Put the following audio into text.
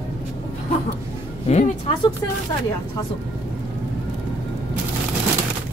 오빠, 이름이 자숙 새우살이야, 자숙.